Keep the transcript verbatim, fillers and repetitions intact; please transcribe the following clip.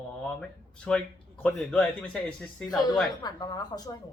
ไม่ช่วยคนอื่นด้วยที่ไม่ใช่เอเจนซี่เราด้วย คือเหมือนประมาณว่าเขาช่วยหนู